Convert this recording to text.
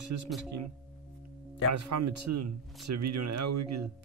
Tidsmaskine. Ja. Rejse frem i tiden, til videoen er udgivet.